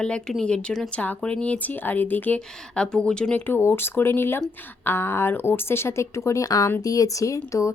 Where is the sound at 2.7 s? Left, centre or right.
Centre.